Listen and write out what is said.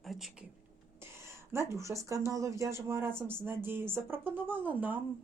Гачки. Надюша з каналу "В'яжемо разом з Надією" запропонувала нам.